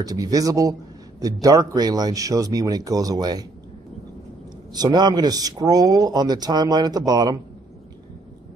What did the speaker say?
To be visible. The dark gray line shows me when it goes away. So now I'm going to scroll on the timeline at the bottom.